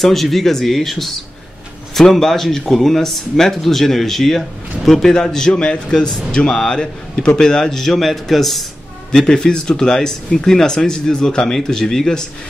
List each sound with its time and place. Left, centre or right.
0.0 s speech: centre